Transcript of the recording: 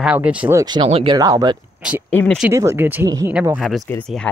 How good she looks. She don't look good at all, but even if she did look good, he ain't never gonna have it as good as he had.